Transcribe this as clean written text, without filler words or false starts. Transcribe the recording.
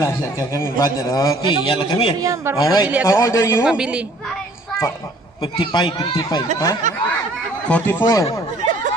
Kami, brother. Okay, yalla, come here. Alright, how old are you? Pabili. 55, 55, huh? 44.